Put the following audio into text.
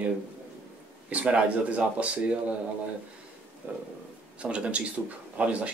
My jsme rádi za ty zápasy, ale samozřejmě ten přístup, hlavně z naší